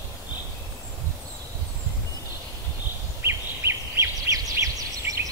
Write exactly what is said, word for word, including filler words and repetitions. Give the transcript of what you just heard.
(no speech)